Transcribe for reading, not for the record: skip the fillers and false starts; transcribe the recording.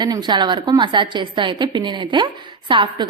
నిమిషాల వరకు మసాజ్ చేస్తూ అయితే పిండిని అయితే సాఫ్ట్గా.